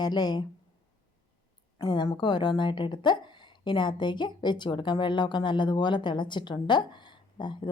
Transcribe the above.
അല്ലേ? ഇനി നമുക്ക് ഓരോന്നായിട്ടെടുത്ത് ഇതിനകത്തേക്ക് വെച്ച് കൊടുക്കാം. വെള്ളമൊക്കെ നല്ലതുപോലെ തിളച്ചിട്ടുണ്ട്. ഇത്.